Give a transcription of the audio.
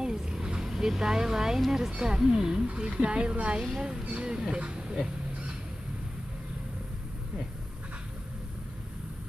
Widāi lāinerz da. Widāi lāinerz, Zuki.